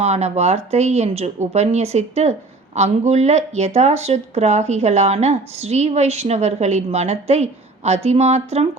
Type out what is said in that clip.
வார்த்தை என்று உபன்யசித்து அங்குள்ள யதாஸ்ருத்கிராகிகளான ஸ்ரீ வைஷ்ணவர்களின் மனத்தை அதிமாத்திரம்.